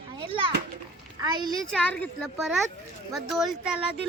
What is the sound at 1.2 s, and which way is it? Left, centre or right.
Speech, centre.